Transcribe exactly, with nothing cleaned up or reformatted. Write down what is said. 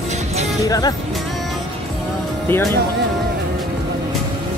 Tira na. Tira niyo.